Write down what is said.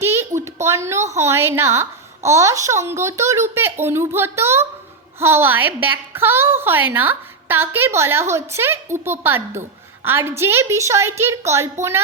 উৎপন্ন হয় না, অসঙ্গত রূপে অনুভূত হওয়ায় ব্যাখ্যাও হয় না, তাকে বলা হচ্ছে উপপাদ্য। আর যে বিষয়টির কল্পনা।